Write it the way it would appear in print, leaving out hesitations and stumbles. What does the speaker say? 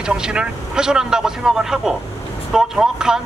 정신을 훼손한다고 생각을 하고 또 정확한.